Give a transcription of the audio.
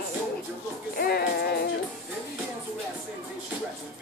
Soldier, look, it's like I told you. Any damsel that's in distress.